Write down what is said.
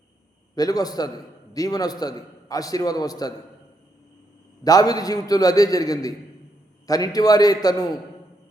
వెలుగు వస్తుంది, దీవెన వస్తుంది, ఆశీర్వాదం వస్తుంది. దావీదు జీవితంలో అదే జరిగింది. తన ఇంటి వారే తను.